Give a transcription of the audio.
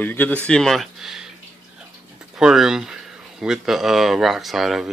You get to see my aquarium with the rocks out of it.